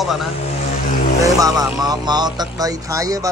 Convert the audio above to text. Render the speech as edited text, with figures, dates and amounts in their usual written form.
បាទណាទេបាទបាទមកទឹកដីថៃបាទ។